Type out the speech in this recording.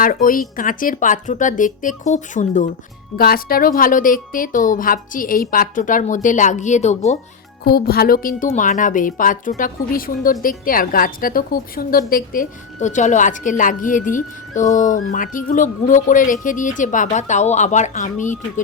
আর ওই কাঁচের পাত্রটা দেখতে খুব সুন্দর, গাছটারও ভালো দেখতে। তো ভাবছি এই পাত্রটার মধ্যে লাগিয়ে দেবো, খুব ভালো কিন্তু মানাবে। পাত্রটা খুবই সুন্দর দেখতে আর গাছটা তো খুব সুন্দর দেখতে। তো চলো আজকে লাগিয়ে দিই। তো মাটিগুলো গুঁড়ো করে রেখে দিয়েছে বাবা, তাও আবার আমি ঠুকে।